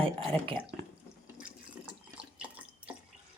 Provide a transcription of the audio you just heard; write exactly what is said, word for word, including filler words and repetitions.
അരയ്ക്കാം.